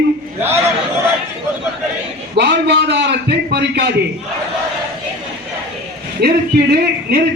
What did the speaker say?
வாழ்வாதாரத்தை பறிக்காதே. நிறுத்திடு.